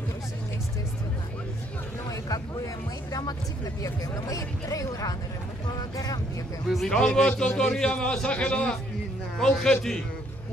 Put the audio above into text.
Грузины, естественно. Ну и как бы мы прям активно бегаем, но мы трейлранеры, мы по горам бегаем. შალვა წოტორიამ ასახელა კოლხეთი.